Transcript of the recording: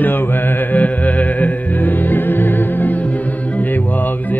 Away. He walks in.